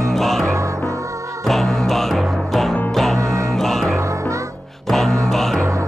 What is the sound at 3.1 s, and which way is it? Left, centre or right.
Music, right.